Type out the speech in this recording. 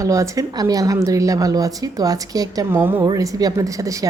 ভালো আছেন। আমি আলহামদুলিল্লাহ ভালো আছি। তো আজকে একটা মোমোর রেসিপি আপনাদের সাথে শেয়ার।